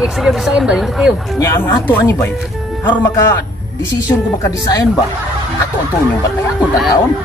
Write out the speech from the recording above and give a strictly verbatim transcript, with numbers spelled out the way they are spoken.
Exterior design ba nindot kayo? Nya ang ato ani bay. Aron maka decision ko maka design ba. Ato ato yung balay ato tanawon.